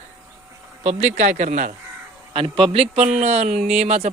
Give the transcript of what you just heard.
Public काय करणार? आणि पब्लिक पण नियमाचं.